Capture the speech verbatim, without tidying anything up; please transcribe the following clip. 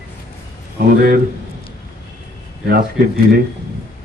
আমাদের এই আজকের দিনে।